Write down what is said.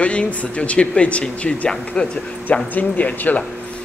因此就去被请去讲课去，讲经典去了。